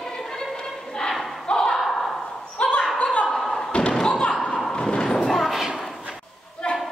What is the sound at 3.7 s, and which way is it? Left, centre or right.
Thump, left.